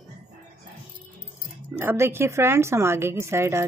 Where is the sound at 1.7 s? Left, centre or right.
Centre.